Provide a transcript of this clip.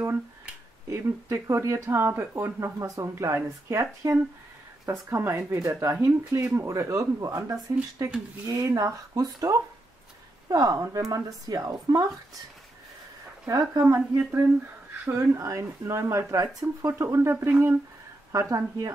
Eben dekoriert habe und nochmal so ein kleines Kärtchen. Das kann man entweder da hinkleben oder irgendwo anders hinstecken, je nach Gusto. Ja, und wenn man das hier aufmacht, ja, kann man hier drin schön ein 9x13 Foto unterbringen. Hat dann hier